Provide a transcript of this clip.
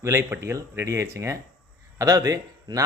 விலைப்பட்டியல் ready ஆயிடுச்சுங்க. அதாவது